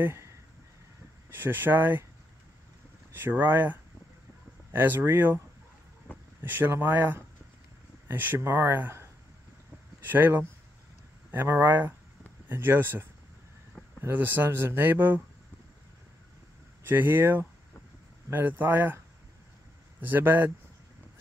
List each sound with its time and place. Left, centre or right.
0.0 s speech: right
1.3 s speech: right
3.1 s speech: right
6.1 s vehicle: left
6.4 s speech: right
16.8 s speech: right
20.1 s speech: right